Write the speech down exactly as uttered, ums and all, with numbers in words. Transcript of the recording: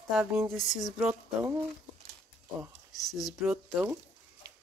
Tá vindo esses brotão, ó, esses brotão.